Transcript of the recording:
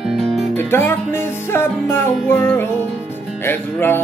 The darkness of my world has